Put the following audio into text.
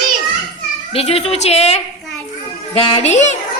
બીજું શું છે? ગાડી.